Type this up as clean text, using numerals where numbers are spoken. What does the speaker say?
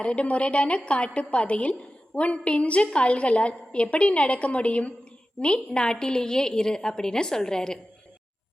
கரடு முரடான காட்டுப்பாதையில் உன் பிஞ்சு கால்களால் எப்படி நடக்க முடியும்? நீ நாட்டிலேயே இரு அப்படின்னு சொல்கிறாரு.